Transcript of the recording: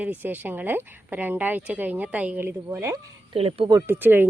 വിശേഷങ്ങൾ. അപ്പോൾ രണ്ടാഴ്ച കഴിഞ്ഞ തൈകൾ ഇതുപോലെ കിളിപ്പ് പൊട്ടിച്ച് കഴിഞ്ഞ്.